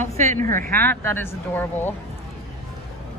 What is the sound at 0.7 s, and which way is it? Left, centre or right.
A man's voice, centre.